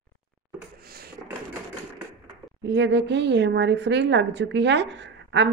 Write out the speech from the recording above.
ये देखें, ये हमारी फ्रिल लग चुकी है। अब।